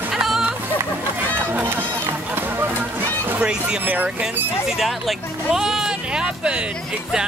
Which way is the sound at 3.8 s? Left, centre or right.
Right.